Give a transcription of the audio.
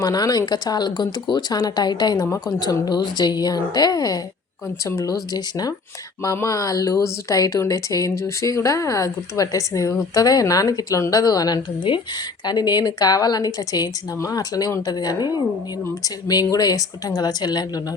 మా నాన్న ఇంకా చాలా గొంతుకు చాలా టైట్ అయిందమ్మా, కొంచెం లూజ్ చెయ్యి అంటే కొంచెం లూజ్ చేసిన. మా అమ్మ లూజ్ టైట్ ఉండే చైన్ చూసి కూడా గుర్తుపట్టేసింది, ఉత్తదే నాన్నకి ఇట్లా ఉండదు అని అంటుంది. కానీ నేను కావాలని ఇట్లా చేయించినమ్మా, అట్లనే ఉంటుంది. కానీ మేము కూడా వేసుకుంటాం కదా, చెల్లెళ్ళు ఉన్నారు.